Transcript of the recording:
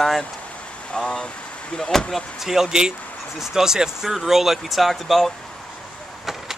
Time. I'm going to open up the tailgate. This does have third row like we talked about.